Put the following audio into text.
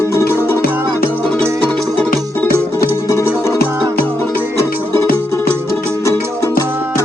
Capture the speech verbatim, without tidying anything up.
দিও না জলে সখী, কেউ দিও না জলে সখী, কেউ দিও না।